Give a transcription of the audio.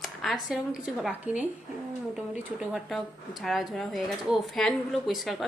আর সেরকম কিছু বাকি নেই, মোটামুটি ছোটো ঘরটাও ঝাড়া ঝোড়া হয়ে গেছে। ও ফ্যানগুলো পরিষ্কার করা।